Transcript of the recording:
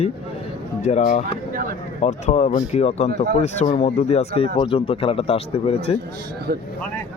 যারা অর্থ এবং কি অত্যন্ত পরিশ্রমের মধ্য দিয়ে আজকে এই পর্যন্ত খেলাটাতে আসতে পেরেছে।